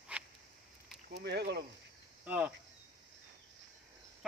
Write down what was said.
Kumi he kolom.